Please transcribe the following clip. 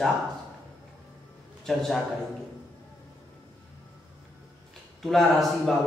चर्चा करेंगे। तुला राशि वालों।